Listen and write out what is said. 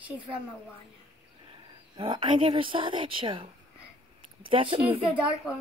She's from Moana. I never saw that show. That's a movie. She's the dark one.